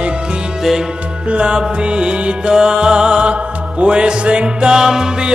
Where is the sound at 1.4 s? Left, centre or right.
Right.